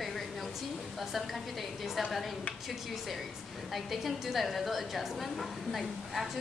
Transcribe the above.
Favorite milk tea, but some country they sell better in QQ series. Like they can do like little adjustment. Like after.